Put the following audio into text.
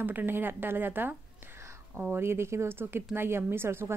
Butter नहीं डाला जाता। और ये देखिए दोस्तों कितना यम्मी सरसों का।